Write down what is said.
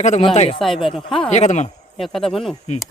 एखादं म्हणताय का? साहेबांनो हा. एखादं म्हणा. एखादा म्हणू.